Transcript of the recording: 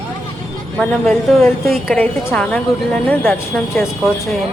మనం వెళ్తూ వెళ్తూ ఇక్కడైతే చాలా గుడులను దర్శనం చేసుకోవచ్చు.